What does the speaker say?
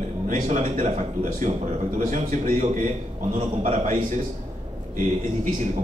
No es solamente la facturación, porque la facturación siempre digo que cuando uno compara países es difícil.